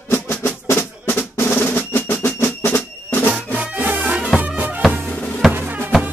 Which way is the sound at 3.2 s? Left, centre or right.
Right.